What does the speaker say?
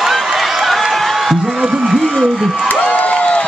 He's on open field.